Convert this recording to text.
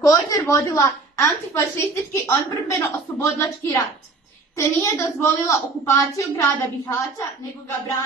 Također vodila antifašistički odbrambeno-oslobodilački rat, te nije dozvolila okupaciju grada Bihaća, nego ga branila.